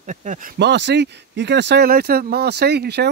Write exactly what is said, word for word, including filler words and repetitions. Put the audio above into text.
Marcy, you going to say hello to Marcy, Cheryl?